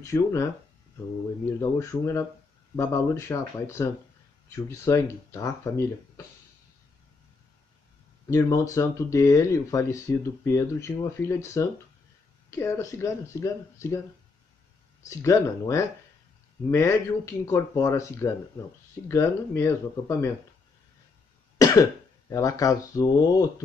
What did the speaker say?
Tio, né? O emir da Oxum era Babalorixá, pai de santo. Tio de sangue, tá? Família. Irmão de santo dele, o falecido Pedro, tinha uma filha de santo que era cigana, cigana, cigana. Cigana, não é? Médium que incorpora cigana. Não, cigana mesmo, acampamento. Ela casou,